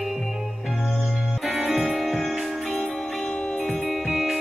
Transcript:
(no speech)